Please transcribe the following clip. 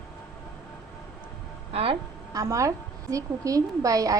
আর আমার জি cooking by.